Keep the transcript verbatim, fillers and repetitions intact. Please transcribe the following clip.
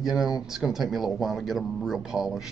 You know, it's gonna take me a little while to get them real polished.